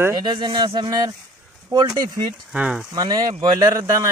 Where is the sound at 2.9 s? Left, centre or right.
Right.